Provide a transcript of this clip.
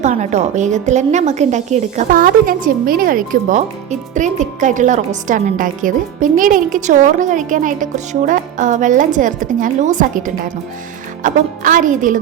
ആണ് കേട്ടോ, വേഗത്തിൽ തന്നെ നമുക്ക് ഉണ്ടാക്കിയെടുക്കാം. അപ്പോൾ ആദ്യം ഞാൻ ചെമ്മീൻ കഴിക്കുമ്പോൾ ഇത്രയും തിക്കായിട്ടുള്ള റോസ്റ്റാണ് ഉണ്ടാക്കിയത്. പിന്നീട് എനിക്ക് ചോറിന് കഴിക്കാനായിട്ട് കുറച്ചുകൂടെ വെള്ളം ചേർത്തിട്ട് ഞാൻ ലൂസാക്കിയിട്ടുണ്ടായിരുന്നു. അപ്പം ആ രീതിയിൽ.